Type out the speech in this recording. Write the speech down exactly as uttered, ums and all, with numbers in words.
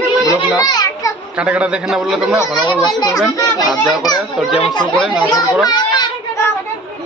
ব্লগলা কাটা কাটা দেখেন না বললে তোমরা ভালো করে ওয়াচ করবেন আর দয়া করে তো যেমন শুরু করেন শুরু করো।